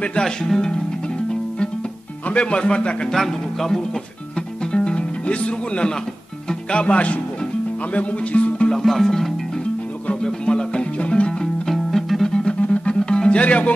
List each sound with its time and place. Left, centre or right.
0.2 s speech: centre
2.2 s a man's voice: left
3.1 s speech: centre
4.7 s music: centre
6.7 s a man's voice: left
8.6 s music: centre
10.2 s music: centre
11.6 s music: centre
12.3 s music: centre